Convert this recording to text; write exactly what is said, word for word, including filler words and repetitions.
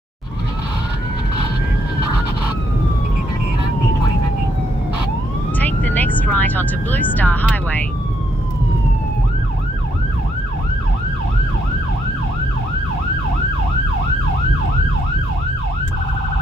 Take the next right onto Blue Star Highway.